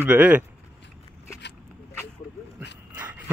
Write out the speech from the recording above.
बे।